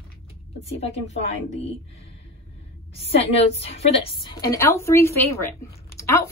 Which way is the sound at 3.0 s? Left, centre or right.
Centre.